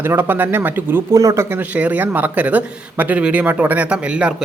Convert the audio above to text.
അതിനോടൊപ്പം തന്നെ മറ്റു ഗ്രൂപ്പുകളിലോട്ടൊക്കെ ഒന്ന് ഷെയർ ചെയ്യാൻ മറക്കരുത്. മറ്റൊരു വീഡിയോ ആയിട്ട് ഉടനെ എത്താം. എല്ലാവർക്കും.